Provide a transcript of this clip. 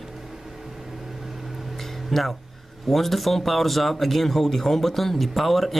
Now, once the phone powers up, again hold the home button, the power